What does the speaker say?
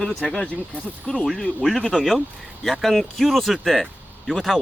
제가 지금 계속 끌어올리거든요. 약간 기울었을 때 이거 다.